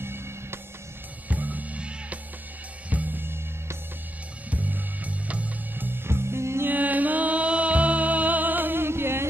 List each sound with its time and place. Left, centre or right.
0.0 s music: right
1.3 s music: right
3.2 s music: right
4.5 s music: right
5.9 s music: right
6.7 s music: right